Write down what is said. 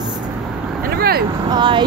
And a road. I.